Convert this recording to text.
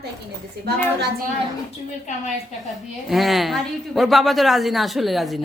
তাই কিনে দিছি, বাবা রাজি না। ইউটিউবের কামাইয়ের টাকা দিয়ে। হ্যাঁ, ওর বাবা তো রাজি না, আসলে রাজি না।